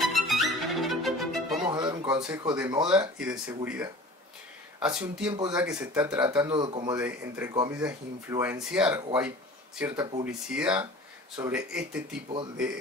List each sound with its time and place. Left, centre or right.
0.0 s violin: centre
1.7 s music: centre
2.2 s speech: centre
6.4 s speech: centre